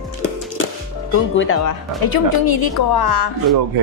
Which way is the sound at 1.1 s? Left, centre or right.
Left.